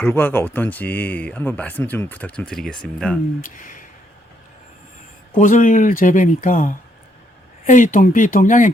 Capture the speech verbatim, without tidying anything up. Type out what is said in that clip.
결과가 어떤지 한번 말씀 좀 부탁 좀 드리겠습니다. 음, 고설 재배니까 A통, B통 양액.